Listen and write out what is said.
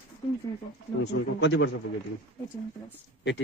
तुङसुङको। तुङसुङको। कति वर्ष पुग्यो तिमी? 18 प्लस। 18।